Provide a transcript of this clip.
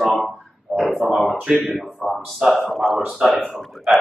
from our treatment or from our study from the past.